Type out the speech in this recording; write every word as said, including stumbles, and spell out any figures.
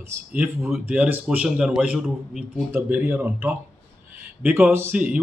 If there is question, then why should we put the barrier on top? Because see, you.